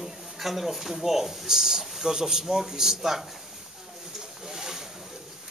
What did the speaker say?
Color of the wall is because of smoke is stuck.